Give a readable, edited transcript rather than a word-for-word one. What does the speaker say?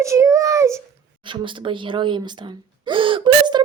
Случилось? Що ми з тобою героями станемо? Быстро.